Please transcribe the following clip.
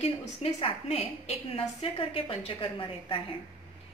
लेकिन उसमें साथ में एक नस्य करके पंचकर्म रहता है।